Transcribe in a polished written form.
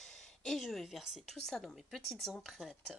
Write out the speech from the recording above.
Et je vais verser tout ça dans mes petites empreintes.